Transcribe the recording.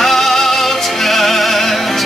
Mountains.